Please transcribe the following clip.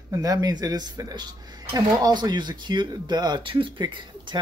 And that means it is finished. And we'll also use the toothpick test.